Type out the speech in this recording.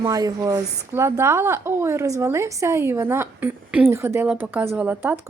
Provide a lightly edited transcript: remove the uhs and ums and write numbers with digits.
Його складала, ой, розвалився, і вона ходила, показувала татку.